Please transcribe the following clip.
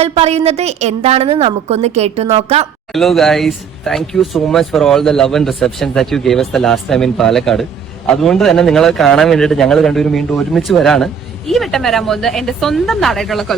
പറയുന്നത് എന്താണെന്ന് നമുക്കൊന്ന് കേട്ടു നോക്കാം. Hello guys, thank you so much for all the love and reception that you gave us the last time in Palakkad. അതുകൊണ്ട് തന്നെ നിങ്ങളെ കാണാൻ വേണ്ടിയിട്ട് ഞങ്ങൾ രണ്ടുപേരും വീണ്ടും ഒരുമിച്ച് വരാണ്. ഈ വട്ടം വരാൻ പോകുന്നത് എന്റെ സ്വന്തം നാടായിട്ടുള്ള.